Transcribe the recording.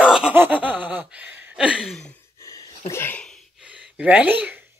Okay. You ready?